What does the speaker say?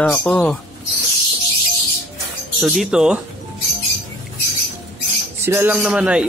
Ako. So dito, sila lang naman ay